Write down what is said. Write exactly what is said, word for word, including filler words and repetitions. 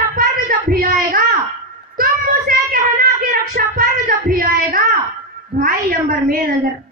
पर्व जब भी आएगा, तुम मुझसे कहना कि रक्षा पर्व जब भी आएगा, भाई अंबर में नजर।